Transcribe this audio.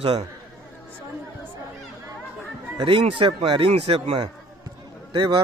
छ? Ring सेपमा, ring सेपमा। त्यही भएर।